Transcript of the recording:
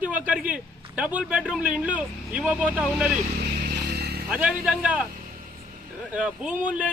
ఒక్కరికి డబుల్ బెడ్రూమ్లు ఇండ్లు ఇవ్వబోతా ఉన్నది. అదేవిధంగా భూములు లేని